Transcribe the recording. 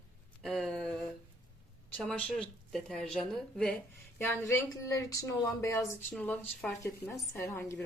Çamaşır deterjanı ve yani renkliler için olan, beyaz için olan hiç fark etmez. Herhangi bir.